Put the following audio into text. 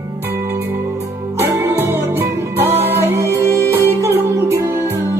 Alo dim tai ka lunggil.